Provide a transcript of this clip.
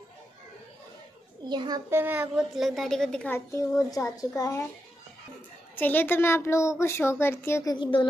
यहाँ पे मैं आपको तिलकधारी को दिखाती हूँ, वो जा चुका है। चलिए तो मैं आप लोगों को शो करती हूँ क्योंकि दोनों।